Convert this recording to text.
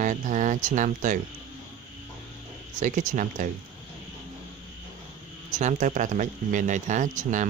ថាឆ្នាំទៅស្អីគេឆ្នាំទៅឆ្នាំទៅប្រែថាម៉េចមានន័យថាឆ្នាំ។